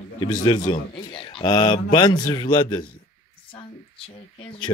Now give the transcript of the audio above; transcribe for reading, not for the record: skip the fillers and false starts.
Ибыздырӡом. Бан дзыжәладаз? Сан Черкез.